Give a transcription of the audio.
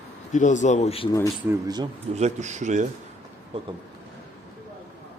Biraz daha bu işlemin aynısını uygulayacağım. Özellikle şuraya bakalım.